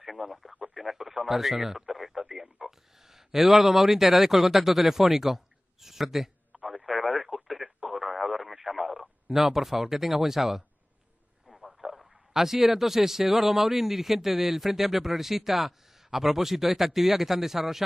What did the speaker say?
Haciendo nuestras cuestiones personales y eso te resta tiempo. Eduardo Maurín, te agradezco el contacto telefónico. Suerte. No, les agradezco a ustedes por haberme llamado. No, por favor, que tengas buen sábado. Así era entonces Eduardo Maurín, dirigente del Frente Amplio Progresista, a propósito de esta actividad que están desarrollando.